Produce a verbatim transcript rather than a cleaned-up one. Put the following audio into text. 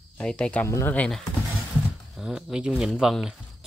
Đây tay cầm của nó đây nè. Đó, mấy chú nhìn vân nè.